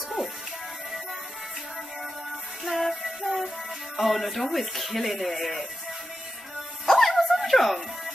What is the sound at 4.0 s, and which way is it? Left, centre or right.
Speech, centre.